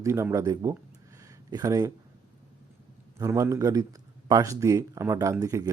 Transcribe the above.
দিন আমরা দেখব। এখানে হনুমানগড়ির পাশ দিয়ে আমরা ডান দিকে গেলাম।